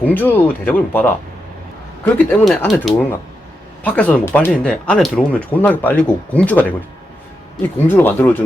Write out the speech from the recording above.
공주 대접을 못 받아. 그렇기 때문에 안에 들어오는 거야. 밖에서는 못 빨리는데 안에 들어오면 존나게 빨리고 공주가 되거든. 이 공주로 만들어주는.